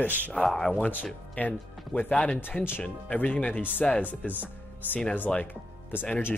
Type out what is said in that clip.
Fish, I want you. And with that intention, everything that he says is seen as like this energy.